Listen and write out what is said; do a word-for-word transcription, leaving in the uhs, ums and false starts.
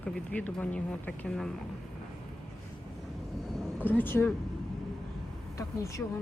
Відвідувань його таки нема. Коротше, так нічого.